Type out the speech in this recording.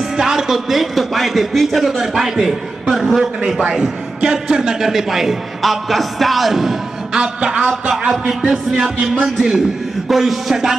Star को देख तो पाए थे, पीछे तो कर पाए थे, पर रोक नहीं पाए, कैप्चर न करने पाए। आपका स्टार, आपकी डेस्टिनी, आपकी मंजिल कोई शैतान।